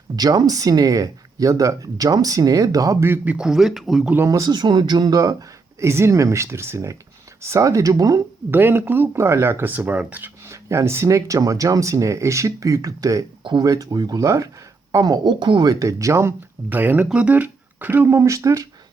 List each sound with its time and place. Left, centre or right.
0.2 s speech: right
3.0 s speech: right
3.3 s speech: centre
4.3 s speech: right
4.5 s speech: right
5.1 s speech: right
5.8 s speech: right
8.4 s speech: right
10.5 s speech: right
13.4 s speech: right
13.7 s speech: right
16.6 s speech: right
18.2 s speech: right